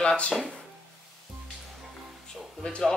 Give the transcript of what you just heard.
Laten zien. Zo, dan weten jullie.